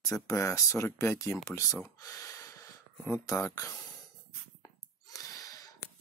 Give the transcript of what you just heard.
CPS, 45 імпульсів. Отак.